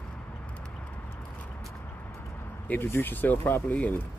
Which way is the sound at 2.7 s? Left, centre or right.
Left.